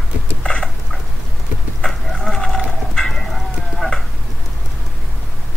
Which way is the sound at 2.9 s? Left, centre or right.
Centre.